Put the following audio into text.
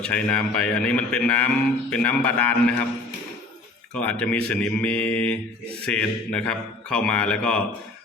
ใช้น้ำไป อันนี้มันเป็นน้ำบาดาลนะครับ ก็อาจจะมีสนิมมีเศษนะครับ เข้ามาแล้วก็